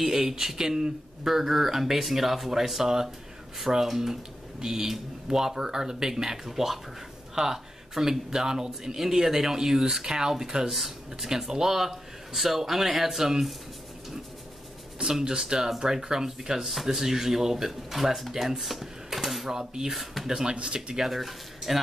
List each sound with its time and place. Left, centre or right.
0.0 s speech: centre
9.0 s speech: centre
10.7 s speech: centre
11.2 s speech: centre
15.2 s speech: right
16.6 s speech: centre
18.6 s sewing machine: centre
19.4 s speech: centre
20.5 s speech: right
20.9 s speech: centre